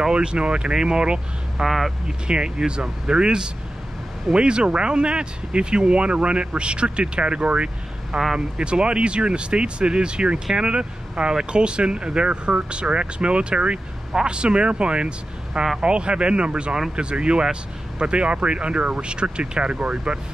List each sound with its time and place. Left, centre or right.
0.1 s speech: right
1.6 s speech: centre
2.0 s speech: right